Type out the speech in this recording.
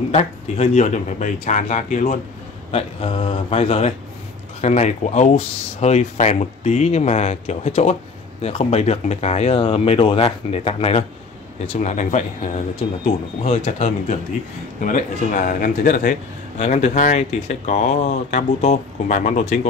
Deck thì hơi nhiều nên phải bày tràn ra kia luôn. Đấy, visor đây. Cái này của Âu hơi phèn một tí nhưng mà kiểu hết chỗ ấy, nên không bày được mấy cái medal ra để tạm này thôi. Nói chung là đành vậy. Nói chung là tủ nó cũng hơi chật hơn mình tưởng tí. Nhưng mà đấy, nói chung là ngăn thứ nhất là thế. Ngăn thứ hai thì sẽ có Kabuto cùng vài món đồ chính của.